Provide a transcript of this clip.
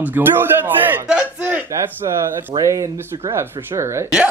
Going. Dude, that's it! That's it! That's Ray and Mr. Krabs for sure, right? Yeah.